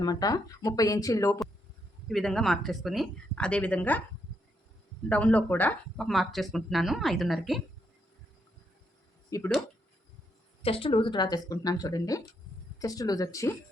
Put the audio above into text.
అనమాట. 30 ఇంచుల లోపు ఈ విధంగా మార్క్ చేసుకుని అదేవిధంగా డౌన్లో కూడా ఒక మార్క్ చేసుకుంటున్నాను 5.5కి. ఇప్పుడు chest loose draw చేసుకుంటున్నాను చూడండి. చెస్ట్ లూజ్ వచ్చి